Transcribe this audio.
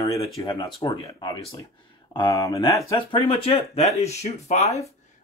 Area that you have not scored yet, obviously. And that's pretty much it. That is Shoot 5.